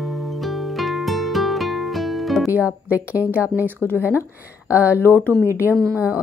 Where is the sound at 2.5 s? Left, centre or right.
Centre.